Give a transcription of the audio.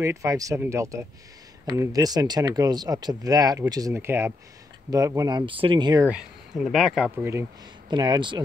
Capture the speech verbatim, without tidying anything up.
eight five seven Delta, and this antenna goes up to that, which is in the cab. But when I'm sitting here in the back operating, then I